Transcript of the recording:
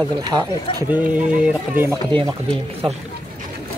هذا الحائط كبير قديم قديم قديم أكثر.